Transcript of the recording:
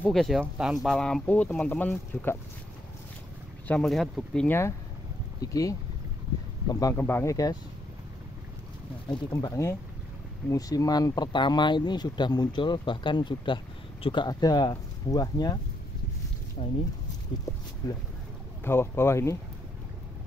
Guys ya, tanpa lampu teman-teman juga bisa melihat buktinya. Iki kembang-kembangnya, guys. Nah, iki kembangnya musiman pertama ini sudah muncul, bahkan sudah juga ada buahnya. Nah, ini di bawah-bawah ini.